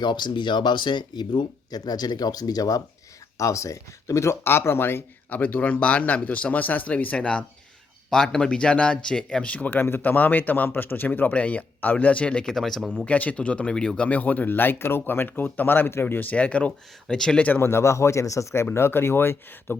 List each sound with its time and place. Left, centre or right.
0.0 s speech: left
3.3 s speech: left; by 12.9 s centre
13.1 s speech: centre
17.6 s speech: left